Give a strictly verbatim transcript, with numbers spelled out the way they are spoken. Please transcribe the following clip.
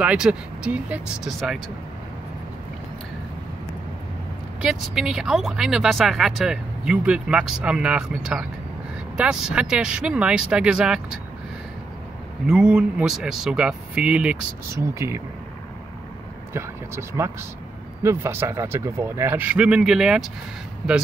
Seite, die letzte Seite. Jetzt bin ich auch eine Wasserratte, jubelt Max am Nachmittag. Das hat der Schwimmmeister gesagt. Nun muss es sogar Felix zugeben. Ja, jetzt ist Max eine Wasserratte geworden. Er hat schwimmen gelernt. Da